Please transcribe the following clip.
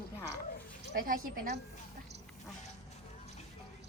ค่ะ ไปถ่ายคลิปไปนำ